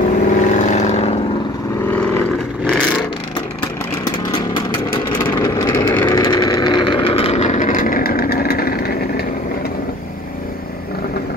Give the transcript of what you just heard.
(no speech)